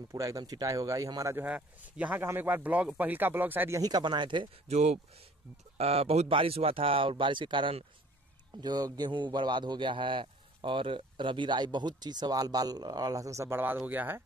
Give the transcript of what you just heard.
पूरा एकदम चिटाई होगा। ये हमारा जो है यहाँ का हम एक बार ब्लॉग, पहल का ब्लॉग शायद यहीं का बनाए थे, जो बहुत बारिश हुआ था और बारिश के कारण जो गेहूँ बर्बाद हो गया है और रबी राई बहुत चीज़ सब आल बाल और लहसुन सब बर्बाद हो गया है।